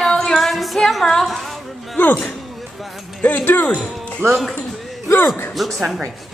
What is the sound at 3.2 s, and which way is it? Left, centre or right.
Speech, left.